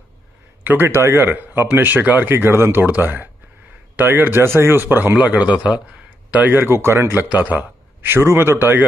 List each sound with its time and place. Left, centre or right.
0.7 s a man's voice: right
1.7 s speech: right
5.2 s speech: right
6.5 s a man's voice: right
7.2 s speech: right
8.1 s a man's voice: right